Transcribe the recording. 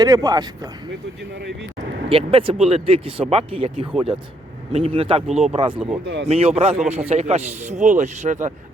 Черепашка. Ми тоді на райвідділ. Якби це були дикі собаки, які ходять, мені б не так було образливо. Ну да, це Мені образливо, що це якась спеціальна людина, да. сволоч, що це.